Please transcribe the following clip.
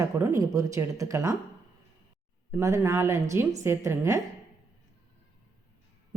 கூட நீங்கள் பொரித்து எடுத்துக்கலாம். இது மாதிரி 4-5 சேர்த்துருங்க.